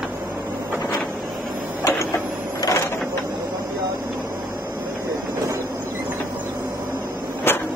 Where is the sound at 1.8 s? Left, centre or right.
Left.